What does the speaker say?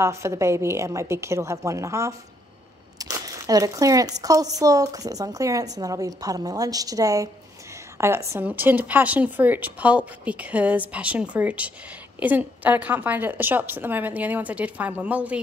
For the baby, and my big kid will have 1.5. I got a clearance coleslaw because it was on clearance, and that'll be part of my lunch today. I got some tinned passionfruit pulp because passion fruit isn't, I can't find it at the shops at the moment. The only ones I did find were moldy.